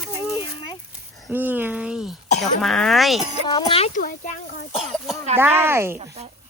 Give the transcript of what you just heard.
นี่ไง ดอกไม้ ดอกไม้สวยจังขอจับ ได้